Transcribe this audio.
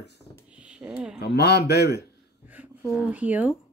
Shit. Come on, baby. Full heal.